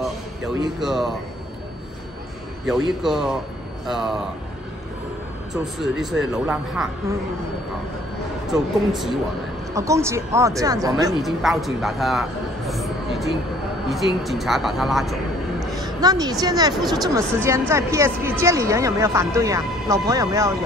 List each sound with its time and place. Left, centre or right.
0.7 s speech: centre
2.9 s speech: centre
5.5 s speech: centre
8.5 s speech: centre
9.8 s speech: centre
11.1 s a man's voice: centre
16.0 s speech: centre